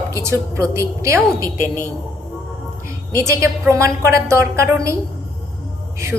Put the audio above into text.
কিছুর প্রতিক্রিয়াও দিতে নেই, নিজেকে প্রমাণ করার দরকারও নেই।